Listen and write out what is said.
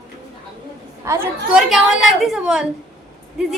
আচ্ছা, তোর কেমন লাগতেছে বল দিদি।